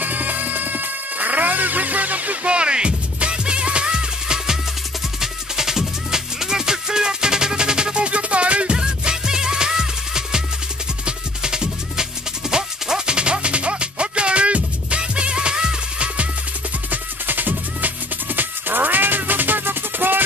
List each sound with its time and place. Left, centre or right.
0.0 s music: right
8.7 s music: centre
16.9 s music: right